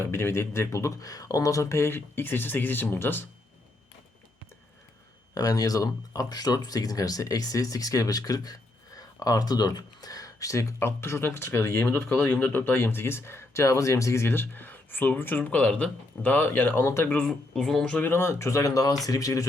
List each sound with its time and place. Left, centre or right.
0.0 s speech: left
5.3 s speech: left
12.0 s speech: centre
17.1 s speech: centre
17.5 s speech: centre
18.1 s speech: left